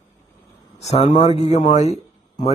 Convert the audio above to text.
സാൻമാർഗികമായി.